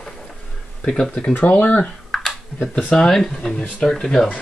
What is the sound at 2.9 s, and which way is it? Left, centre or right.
Speech, centre.